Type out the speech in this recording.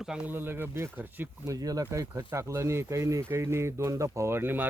चांगलं लगे बेखर्चिक, म्हणजे याला काही खत टाकलं नाही, काही नाही, काही नाही. दोनदा फवारणी मार.